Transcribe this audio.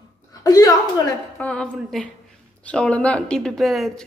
ஐயோ, ஆஃப் பண்ணல. ஆஃப் பண்ணிட்டேன். ஸோ அவ்வளோதான், டீ ப்ரிப்பேர் ஆயிடுச்சு.